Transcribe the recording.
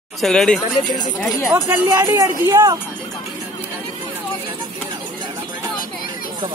चल रेडी। ओ कल्याणी हट दियो।